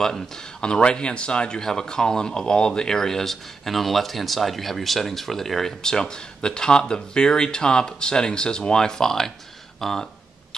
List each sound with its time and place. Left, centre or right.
0.0 s speech: centre